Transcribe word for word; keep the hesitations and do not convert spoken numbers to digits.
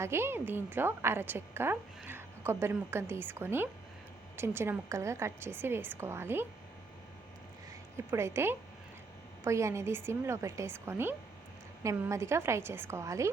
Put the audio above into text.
అలాగే దీంట్లో అరచెక్క కొబ్బరి ముక్కను తీసుకొని చిన్న చిన్న ముక్కలుగా కట్ చేసి వేసుకోవాలి. ఇప్పుడైతే పొయ్యి అనేది సిమ్లో పెట్టేసుకొని నెమ్మదిగా ఫ్రై చేసుకోవాలి.